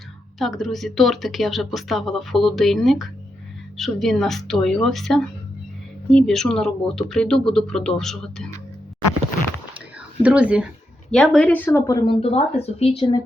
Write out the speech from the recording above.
Так, друзі, тортик я вже поставила в холодильник, щоб він настоювався. І біжу на роботу. Прийду, буду продовжувати. Друзі, я вирішила поремонтувати Софійчине.